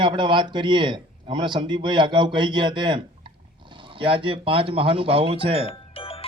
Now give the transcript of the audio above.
આપણે વાત કરીએ, હમણાં સંદીપભાઈ અગાઉ કહી ગયા તેમ કે આ જે પાંચ મહાનુભાવો છે.